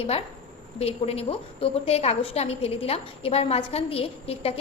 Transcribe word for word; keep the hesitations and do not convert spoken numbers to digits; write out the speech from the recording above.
এবার বের করে নেব। তো ওপর থেকে কাগজটা আমি ফেলে দিলাম। এবার মাঝখান দিয়ে কেকটাকে।